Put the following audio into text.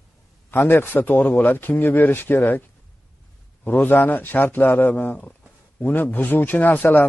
Qanday qilsa to'g'ri bo'ladi, kimga berish kerak, ro'zani shartlarimi, uni buzuvchi narsalar.